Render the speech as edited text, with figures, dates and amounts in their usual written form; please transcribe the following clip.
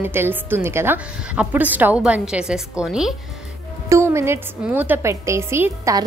తెలుస్తుంది కదా. అప్పుడు స్టవ్ బంద్ చేసేసుకొని 2 మినిట్స్ మూత పెట్టేసి.